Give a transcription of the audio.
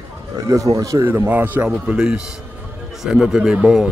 I just want to show you the Marsh Harbor Police. Send it to the boss.